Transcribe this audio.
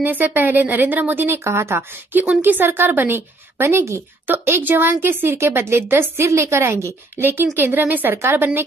से पहले नरेंद्र मोदी ने कहा था कि उनकी सरकार बनेगी तो एक जवान के सिर के बदले 10 सिर लेकर आएंगे, लेकिन केंद्र में सरकार बनने।